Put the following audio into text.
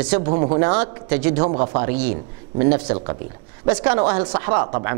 نسبهم هناك تجدهم غفاريين من نفس القبيلة، بس كانوا أهل صحراء طبعا.